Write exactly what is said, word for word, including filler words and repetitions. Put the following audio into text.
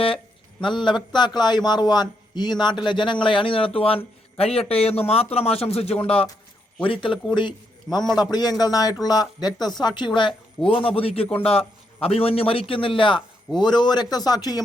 നല്ല വക്താക്കളായി മാറുവാൻ, ഈ നാട്ടിലെ ജനങ്ങളെ അണിനിരത്തുവാൻ കഴിയട്ടെ എന്ന് മാത്രം ആശംസിച്ചുകൊണ്ട്, ഒരിക്കൽ കൂടി നമ്മുടെ പ്രിയങ്കരനായിട്ടുള്ള രക്തസാക്ഷിയുടെ ഓർമ്മ പുതുക്കിക്കൊണ്ട്, അഭിമന്യു മരിക്കുന്നില്ല, ഓരോ രക്തസാക്ഷിയും.